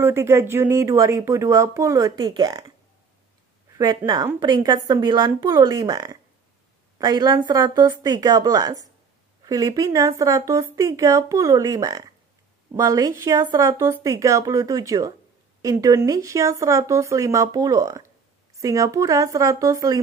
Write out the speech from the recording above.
3 Juni 2023. Vietnam peringkat 95, Thailand 113, Filipina 135, Malaysia 137, Indonesia 150, Singapura 150.